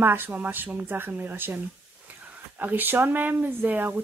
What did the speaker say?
ממש ממש ממליצה לכם להירשם. הראשון מהם זה ערוץ.